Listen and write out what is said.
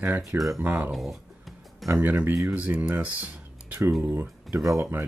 Accurate model. I'm going to be using this to develop my